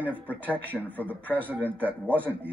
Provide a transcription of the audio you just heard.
Of protection for the president that wasn't.